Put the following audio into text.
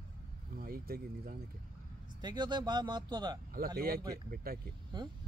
ಹಾಂ, ಈಗ ತೆಗಿ ನಿಧಾನಕ್ಕೆ. ತೆಗಿಯೋದೇ ಭಾಳ ಮಹತ್ವದ. ಅಲ್ಲ, ಕೈ ಹಾಕಿ ಬೆಟ್ಟಾಕಿ. ಹ್ಞೂ.